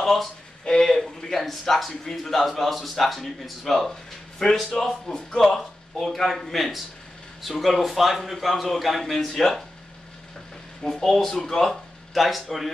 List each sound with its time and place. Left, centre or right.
0.0 s speech: centre
0.7 s speech: centre
2.4 s a man's voice: centre; by 5.4 s left
5.5 s a man's voice: centre
10.8 s speech: centre
12.1 s a man's voice: centre